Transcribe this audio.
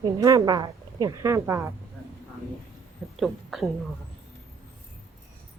เหรียญ5 บาทอย่าง5 บาท กระจุกขนอ